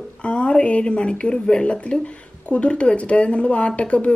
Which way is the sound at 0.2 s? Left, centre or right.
Left.